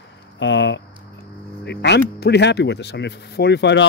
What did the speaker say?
I'm pretty happy with this. I mean, for $45,